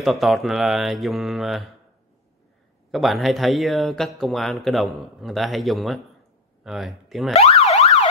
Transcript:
Tọt tọt là dùng, các bạn hay thấy các công an cơ động người ta hay dùng á. Rồi tiếng này.